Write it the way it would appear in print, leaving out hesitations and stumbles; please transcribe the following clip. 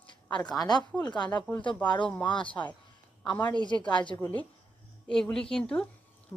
আর গাঁদা ফুল তো 12 মাস হয়। আমার এই যে গাছগুলি, এগুলি কিন্তু।